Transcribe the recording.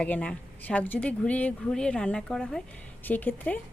লাগে না। শাক যদি ঘুরিয়ে ঘুরিয়ে রান্না করা হয় সেক্ষেত্রে।